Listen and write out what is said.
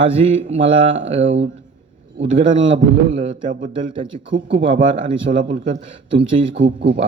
आजही मला उद्घाटनाला बोलवलं त्याबद्दल त्यांचे खूप खूप आभार आणि सोलापूरकर तुमचेही खूप खूप.